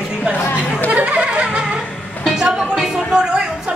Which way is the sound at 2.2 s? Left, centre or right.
Centre.